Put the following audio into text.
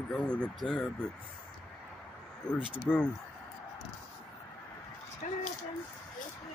Going up there, but where's the boom? It's gonna happen.